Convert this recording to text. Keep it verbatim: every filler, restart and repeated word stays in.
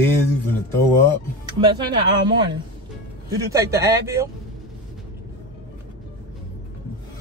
Dizzy, finna throw up. But saying that all morning. Did you take the Advil?